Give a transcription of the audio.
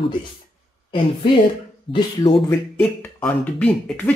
This, and where this load will act on the beam, at which